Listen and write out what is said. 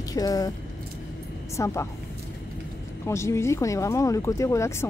Sympa. Quand je dis musique, on est vraiment dans le côté relaxant.